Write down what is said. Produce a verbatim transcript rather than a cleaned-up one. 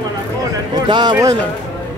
Está bueno.